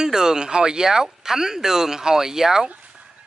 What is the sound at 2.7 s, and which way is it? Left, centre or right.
Dog, right.